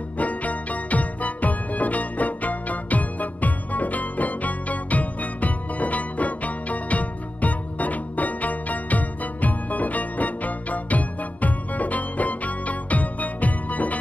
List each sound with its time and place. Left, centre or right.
0.2 s music: left